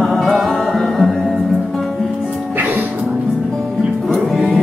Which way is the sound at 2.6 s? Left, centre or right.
Right.